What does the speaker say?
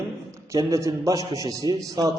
Cennetin baş köşesi sağ.